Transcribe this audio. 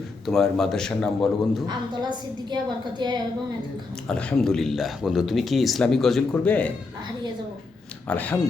তোমার মাদ্রাসার নাম বলো বন্ধু। আমতলা সিদ্দিকিয়া বরকতিয়া এবং এতিমখানা। আলহামদুলিল্লাহ। বন্ধু, তুমি কি ইসলামিক গজল করবে? হারিয়ে যাব। আলহামদুলিল্লাহ।